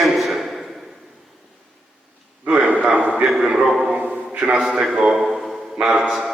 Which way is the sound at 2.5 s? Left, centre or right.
Right.